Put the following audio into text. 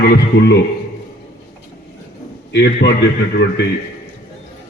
స్కూల్లో ఏర్పాటు చేసినటువంటి.